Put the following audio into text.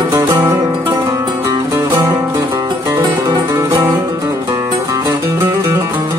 (no speech)